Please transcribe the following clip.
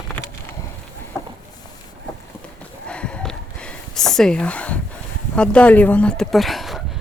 Все. А далі вона тепер.